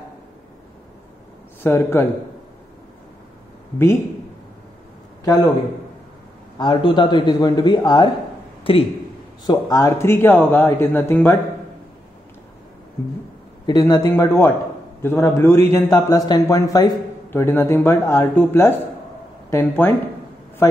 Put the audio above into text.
Circle be क्या लोगे, R2 था तो it is going to be R3। So R3 क्या होगा, it is nothing but what, जो तुम्हारा ब्लू रीजन था प्लस 10.5, तो it is nothing but R2 plus 10.5।